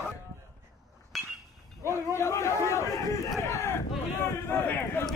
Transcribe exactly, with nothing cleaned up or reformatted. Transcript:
Run, run, run, run, run.